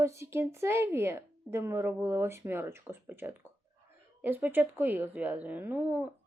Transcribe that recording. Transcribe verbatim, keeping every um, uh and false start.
Ось ці кінцеві, де ми робили восьмерочку спочатку. Я спочатку їх зв'язую. Ну,